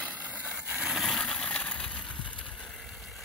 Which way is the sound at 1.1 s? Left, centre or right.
Centre.